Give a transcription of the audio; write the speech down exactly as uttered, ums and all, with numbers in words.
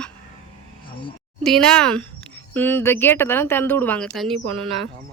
தீனா, இந்த கேட்டை தானே திறந்து விடுவாங்க தண்ணி போகணுன்னா.